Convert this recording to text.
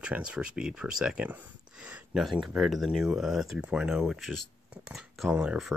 Transfer speed per second. Nothing compared to the new 3.0, which is commonly referred